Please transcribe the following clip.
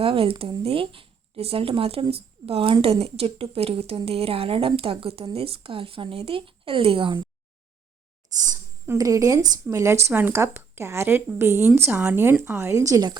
వెళ్తుంది. రిజల్ట్ మాత్రం బాగుంటుంది. జుట్టు పెరుగుతుంది, రాలడం తగ్గుతుంది, స్కాల్ప్ అనేది హెల్తీగా ఉంటుంది. Ingredients: millets 1 cup, carrot, beans, onion, oil, జీలకర్ర.